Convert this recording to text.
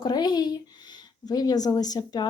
Регії вив'язалися.